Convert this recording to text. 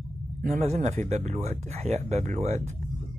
ما زلنا في باب الواد، أحياء باب الواد.